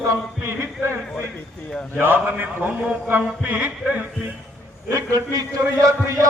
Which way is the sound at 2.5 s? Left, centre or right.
Right.